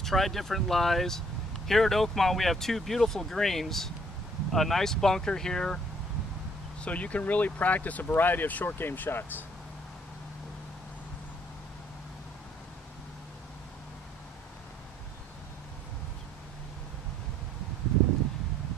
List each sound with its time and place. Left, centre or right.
0.0 s speech: centre
6.8 s speech: centre